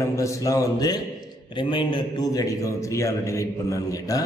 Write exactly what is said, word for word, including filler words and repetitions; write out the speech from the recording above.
நம்பர்ஸ்லாம் வந்து reminder two கிடைக்கும் த்ரீயால் divide பண்ணான்னு கேட்டால்.